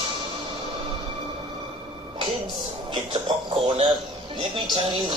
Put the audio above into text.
Kids, get the popcorn out. Let me tell you the